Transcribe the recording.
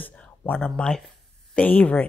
One of my favorite.